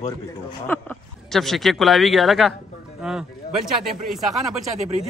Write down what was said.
چپ شي، کیک کولاویږي هلکه. بل چا ته عیسی خانه، بل چا ته پرېږدي.